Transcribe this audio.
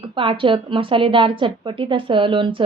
पाचक मसालेदार चटपटीत असं लोणचं.